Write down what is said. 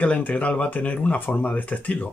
Que la integral va a tener una forma de este estilo.